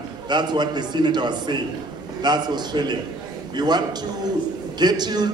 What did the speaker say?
That's what the senator was saying. That's Australia. We want to get you.